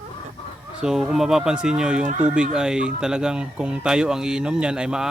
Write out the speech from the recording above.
So kung mapapansin nyo, yung tubig ay talagang kung tayo ang iinom niyan ay